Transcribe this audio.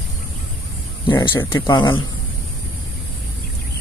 Ya, isih dipangan.